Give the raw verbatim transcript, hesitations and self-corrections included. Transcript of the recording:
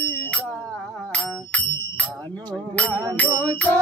Bhanu.